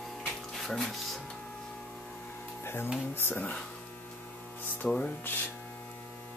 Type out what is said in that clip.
Furnace panels and a storage.